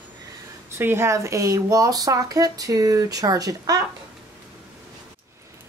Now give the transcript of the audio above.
So you have a wall socket to charge it up.